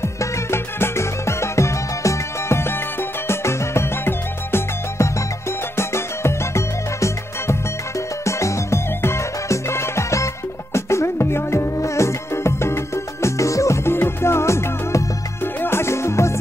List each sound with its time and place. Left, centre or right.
0.0 s music: left
13.8 s music: left
15.4 s music: left